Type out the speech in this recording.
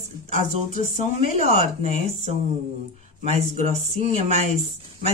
As outras são melhor, né? São mais grossinha, mais